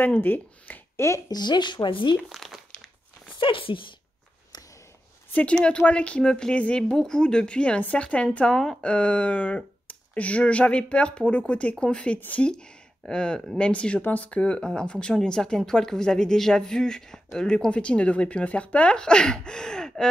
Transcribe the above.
Sunday. Et j'ai choisi celle-ci. C'est une toile qui me plaisait beaucoup depuis un certain temps. J'avais peur pour le côté confetti, même si je pense que en fonction d'une certaine toile que vous avez déjà vue, le confetti ne devrait plus me faire peur.